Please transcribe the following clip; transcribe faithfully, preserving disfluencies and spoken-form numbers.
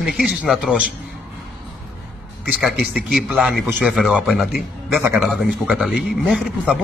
Συνεχίσεις να τρως τη σκακιστική πλάνη που σου έφερε ο απέναντι, δεν θα καταλαβαίνεις που καταλήγει, μέχρι που θα